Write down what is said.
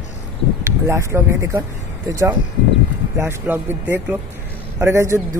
Last vlog नहीं देखा तो जाओ लास्ट व्लॉग भी देख लो। और गाइस जो।